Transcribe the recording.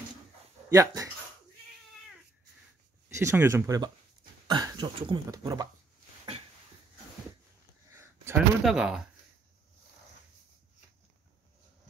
야! 시청료 좀 버려봐. 조금만 더 벌어봐. 잘 놀다가.